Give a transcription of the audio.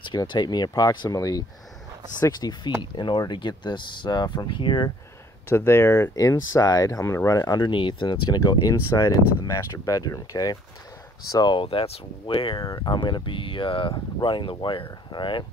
It's going to take me approximately 60 feet in order to get this from here to there inside. I'm going to run it underneath, and it's going to go inside into the master bedroom, okay? So that's where I'm going to be running the wire, all right?